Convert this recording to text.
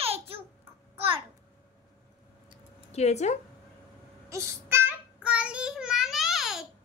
চুপ কর। কি হয়েছে? স্টার কলিস মানে।